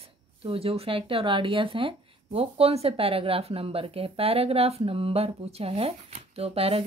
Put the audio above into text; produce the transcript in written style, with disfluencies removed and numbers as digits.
तो जो फैक्ट और आइडियाज़ हैं वो कौन से पैराग्राफ नंबर के हैं, पैराग्राफ नंबर पूछा है। तो पैराग्राफ।